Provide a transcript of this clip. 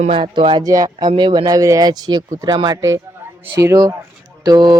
તો આજે અમે બનાવી રહ્યા છીએ કૂતરા માટે શીરો. તો.